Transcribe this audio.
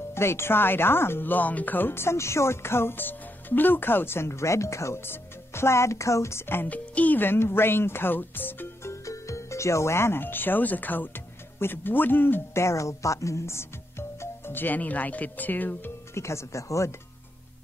They tried on long coats and short coats, blue coats and red coats, plaid coats and even raincoats. Joanna chose a coat with wooden barrel buttons. Jenny liked it too, because of the hood.